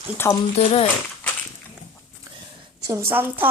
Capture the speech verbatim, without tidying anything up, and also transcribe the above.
이 점들을 지금 산타.